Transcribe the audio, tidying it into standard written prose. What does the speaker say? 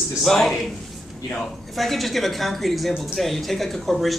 Deciding, you know. If I could just give a concrete example today, you take like a corporation.